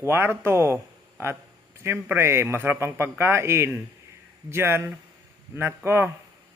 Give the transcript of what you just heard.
Kwarto. At siyempre, masarap ang pagkain. Diyan, nako.